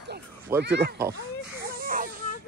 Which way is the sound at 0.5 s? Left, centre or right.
Right.